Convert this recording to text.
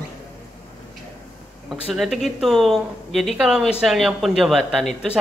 Maksudnya itu gitu. Jadi kalau misalnya pun jabatan itu.